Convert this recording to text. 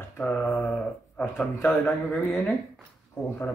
Hasta mitad del año que viene, como para